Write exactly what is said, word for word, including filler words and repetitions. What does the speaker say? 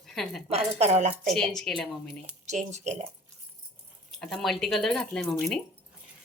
मागं करावं लागतंय. चेंज केलं मम्मीने. चेंज केल्या. आता मल्टी कलर घातलाय मम्मीने.